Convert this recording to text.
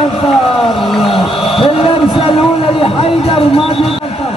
اللمسة الأولى لحيدر ماجد.